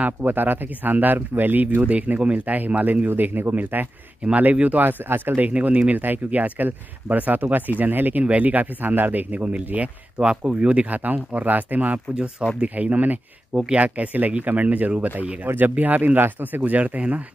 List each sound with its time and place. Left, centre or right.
0.0 s speech: right
1.8 s speech: right
3.1 s speech: right
4.3 s speech: right
5.5 s speech: right
15.4 s speech: right
16.7 s speech: right